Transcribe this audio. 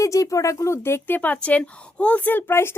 যে প্রোডাক্টগুলো দেখতে পাচ্ছেন, হোলসেল প্রাইসটা।